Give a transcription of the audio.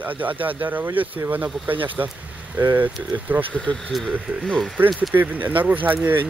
А до революції воно, звісно, трошки тут, ну, в принципі, наружу.